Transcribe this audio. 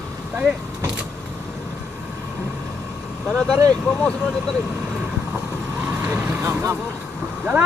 Tarik. Sana tarik, bomo sudah dia tarik. Ngam, ngam. Jalan.